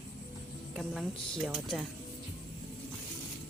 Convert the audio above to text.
กำลังเขียวจ้ะ